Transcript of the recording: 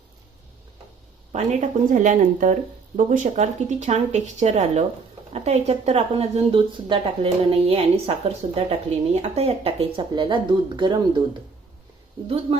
पाणी टाकून झाल्यानंतर बघू शकाल किती छान टेक्स्चर आलं. आता याच्यात तर आपण अजून दूधसुद्धा टाकलेलं नाही आहे आणि साखरसुद्धा टाकली नाही. आता यात टाकायचं आपल्याला दूध, गरम दूध. दूध.